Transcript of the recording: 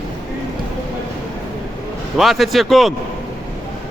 20 секунд.